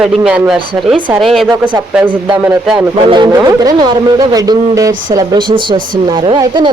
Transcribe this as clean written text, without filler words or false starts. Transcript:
Wedding anniversary. సరే ఏదో ఒక సర్ప్రైజ్ ఇద్దామని అయితే అనుకున్నాను. దగ్గర నార్మల్ గా wedding day celebrations చేస్తున్నారు. అయితే నేను